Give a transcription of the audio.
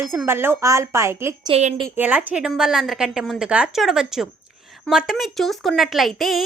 సింబల్లో all పై click చేయండి. ఎలా చేయడం వల్ల అందరికంటే ముందుగా చూడవచ్చు. మొత్తం మీద చూసుకున్నట్లయితే.